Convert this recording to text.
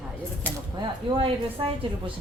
자, 이렇게 놓고요. 이 아이를 사이즈를 보시면.